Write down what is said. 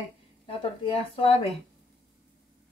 La tortilla suave.